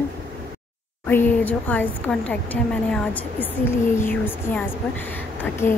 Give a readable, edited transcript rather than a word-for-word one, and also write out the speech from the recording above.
और ये जो आइज़ कॉन्टैक्ट है मैंने आज इसीलिए यूज़ किया आइज़ पर, ताकि।